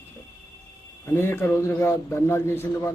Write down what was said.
అనేక రోజులుగా ధర్నాలు చేసిన వాళ్ళు.